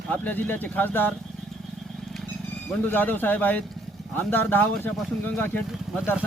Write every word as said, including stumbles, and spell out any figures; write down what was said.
आपल्या जिल्ह्याचे खासदार बंडू जाधव साहेब आहेत. आमदार दहा वर्षापासून गंगाखेड मतदारसंघ.